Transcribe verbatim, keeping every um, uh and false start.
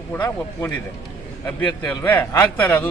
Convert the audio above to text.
ಕೂಡ ಒಪ್ಕೊಂಡಿದೆ. ಅಭ್ಯರ್ಥಿ ಅಲ್ವೇ, ಆಗ್ತಾರೆ ಅದು.